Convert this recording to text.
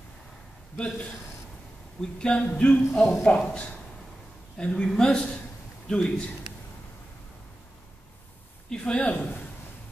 But we can do our part, and we must do it. If I have